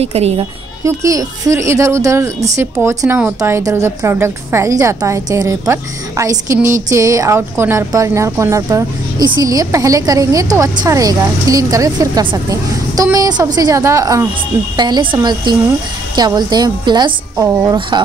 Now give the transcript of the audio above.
करिएगा, क्योंकि फिर इधर उधर से पोंछना होता है, इधर उधर प्रोडक्ट फैल जाता है चेहरे पर, आइज़ के नीचे, आउट कॉर्नर पर, इनर कॉर्नर पर, इसीलिए पहले करेंगे तो अच्छा रहेगा, क्लीन करके फिर कर सकते हैं। तो मैं सबसे ज़्यादा पहले समझती हूँ क्या बोलते हैं ब्लश और।